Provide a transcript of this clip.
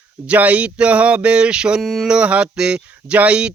যাইতে হবে সৈন্য হাতে, যাই।